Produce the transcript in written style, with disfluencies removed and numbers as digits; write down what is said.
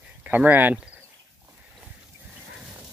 Come around.